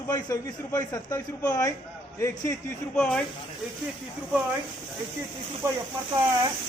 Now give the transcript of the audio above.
रुपये, 26 रुपये, 27 रुपये, 130 रुपये, 130 रुपये, 130 रुपये, एफ मार्का.